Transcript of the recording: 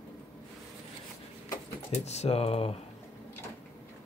It's